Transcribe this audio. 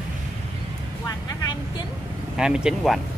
Hoành nó 29. 29 hoành.